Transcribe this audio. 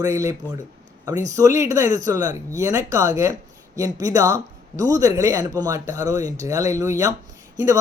உரையிலே போடு அப்படின்னு சொல்லிட்டு தான் இதை சொல்றார். எனக்காக என் பிதா தூதர்களை அனுப்ப மாட்டாரோ என்று. ஹல்லேலூயா. இந்த